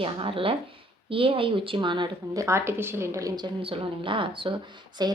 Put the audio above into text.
6இல் AI உச்சி மாநாடு வந்து ஆர்டிஃபிஷியல் இன்டெலிஜென்ஸ்னு சொல்லுவோம் இல்லைங்களா? ஸோ.